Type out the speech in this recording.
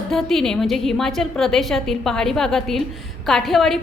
पद्धतीने, म्हणजे हिमाचल प्रदेशातील पहाडी भागातील काठेवाडी.